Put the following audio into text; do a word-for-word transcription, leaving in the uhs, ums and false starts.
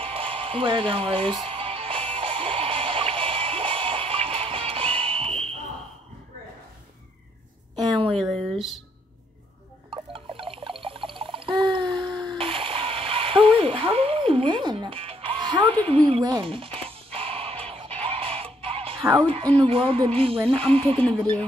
We're gonna lose. And we lose. Uh, oh wait, how did we win? How did we win? How in the world did we win? I'm taking the video.